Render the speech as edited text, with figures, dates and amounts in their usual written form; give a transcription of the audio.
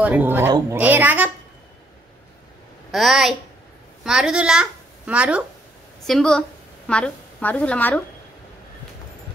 ए रागा, अय मारू तुला, मारू सिंबू, मारू मारू तुला मारू.